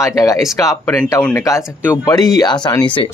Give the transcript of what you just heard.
आ जाएगा। इसका आप प्रिंट आउट निकाल सकते हो बड़ी ही आसानी से।